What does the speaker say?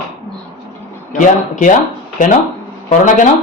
কিয়া কিয়া কেন করো না কেন?